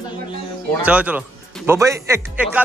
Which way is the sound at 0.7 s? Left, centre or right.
Centre.